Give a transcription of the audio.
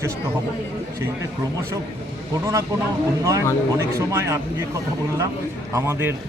যথেষ্ট হব। সেই জন্য ক্রমশ কোনো না কোনো উন্নয়ন, অনেক সময় আপনি যে কথা বললাম, আমাদের।